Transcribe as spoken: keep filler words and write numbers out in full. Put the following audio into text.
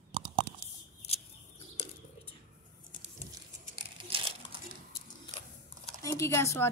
Thank you guys for watching.